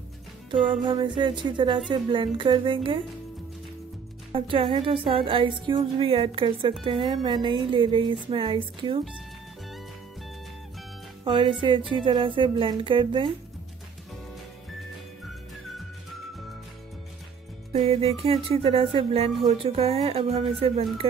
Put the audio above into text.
तो अब हम इसे अच्छी तरह से ब्लेंड कर देंगे। आप चाहें तो साथ आइस क्यूब्स भी ऐड कर सकते हैं, मैं नहीं ले रही इसमें आइस क्यूब्स। और इसे अच्छी तरह से ब्लेंड कर दें। तो ये देखें अच्छी तरह से ब्लेंड हो चुका है। अब हम इसे बंद कर।